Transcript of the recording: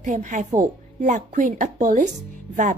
Thêm hai phụ là Queen of Police và.